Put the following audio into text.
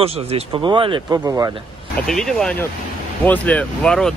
Тоже здесь побывали? Побывали. А ты видела, Анют, возле ворот